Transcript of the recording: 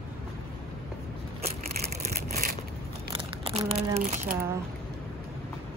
Mura lang siya.